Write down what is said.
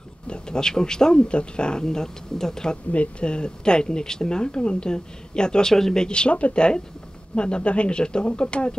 Dat was constant, dat varen. Dat had met tijd niks te maken. Want ja, het was wel eens een beetje slappe tijd, maar daar gingen ze toch ook op uit.